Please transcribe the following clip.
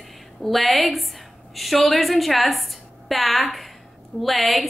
Legs, shoulders and chest, back, legs.